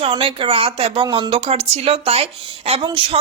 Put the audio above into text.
অনেক রাত এবং অন্ধকার ছিল তাই, এবং।